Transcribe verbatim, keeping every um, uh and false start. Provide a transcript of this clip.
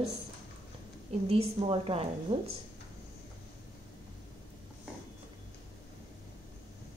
In these small triangles.